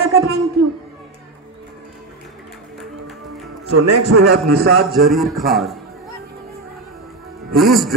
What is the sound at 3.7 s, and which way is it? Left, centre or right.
Speech, right.